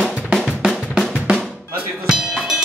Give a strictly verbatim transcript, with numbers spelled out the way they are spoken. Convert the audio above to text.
Mati.